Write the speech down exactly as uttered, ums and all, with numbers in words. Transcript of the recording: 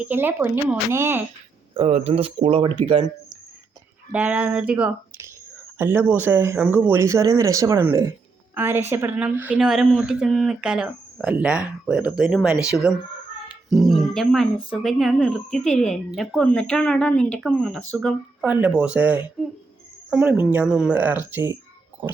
ല്ലേ പൊന്നു മോനെ. ഓ, ഇതെന്താ സ്കൂളോ പഠിപ്പിക്കാൻ? ഡാടാ, നിർത്തിക്കോ. അല്ല ബോസേ, നമുക്ക് പോലീസുകാരെ നിന്ന് രക്ഷപ്പെടണ്ടേ? ആ, രക്ഷപ്പെടണം. പിന്നെ ഓരോ മൂട്ടി ചെന്ന് നിൽക്കാലോ. അല്ല, വെറുതെ ഒരു മനസ്സുഖം. നിന്റെ മനസ്സുഖം ഞാൻ നിർത്തി തരും. എന്നെ കൊന്നിട്ടാണോടാ നിന്റെയൊക്കെ മനസ്സുഖം? അല്ല ബോസേ, നമ്മൾ മിഞ്ഞാന്ന് ഇറച്ചി.